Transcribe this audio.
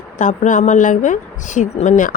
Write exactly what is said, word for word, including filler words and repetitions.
তারপরে আমার লাগবে মানে।